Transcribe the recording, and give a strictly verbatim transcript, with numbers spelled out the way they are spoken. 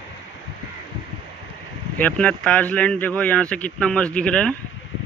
ये अपना ताजलैंड देखो यहाँ से कितना मस्त दिख रहा है।